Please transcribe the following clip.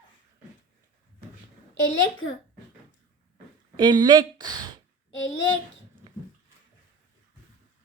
Elek. Elek. Elek.